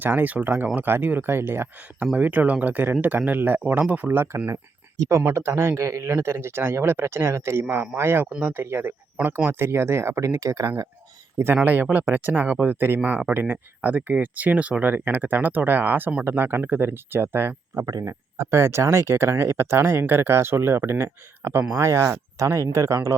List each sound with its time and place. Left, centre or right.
0.0 s speech: right
2.1 s speech: right
6.1 s speech: right
10.2 s speech: right
11.3 s speech: right
13.0 s speech: right
17.7 s speech: right